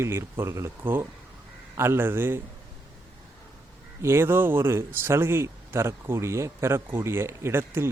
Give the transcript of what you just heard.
இருப்பவர்களுக்கோ அல்லது ஏதோ ஒரு சலுகை தரக்கூடிய பெறக்கூடிய இடத்தில்.